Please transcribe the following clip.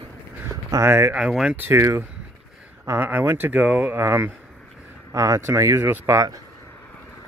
I went to go to my usual spot.